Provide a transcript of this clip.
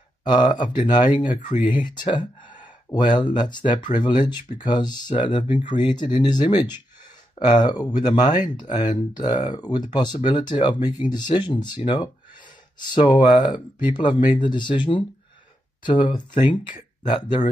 Of denying a creator, well, that's their privilege because they've been created in his image, with a mind and with the possibility of making decisions. So people have made the decision to think that there